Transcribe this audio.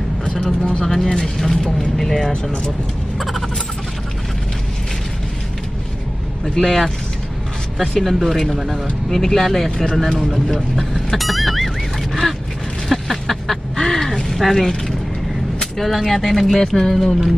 Pasalubong ko sa kanya na sinampong nilayasan ako. Naglayas. Tapos sinundo rin naman ako. May naglalayas pero nanunundo. Mami, ikaw lang yata yung naglayas na nanunundo.